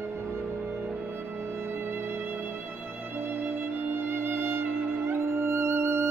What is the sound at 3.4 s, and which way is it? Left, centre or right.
Music, right.